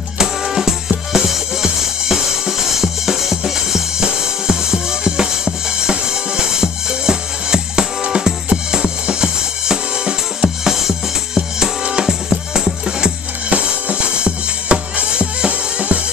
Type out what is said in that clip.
(no speech)